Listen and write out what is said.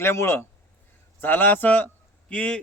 झालं असं की.